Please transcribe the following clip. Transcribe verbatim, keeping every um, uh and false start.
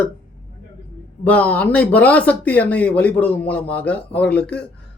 அன்னை பராசக்தி அன்னையை வழிபடுவதன் மூலமாக அவர்களுக்கு.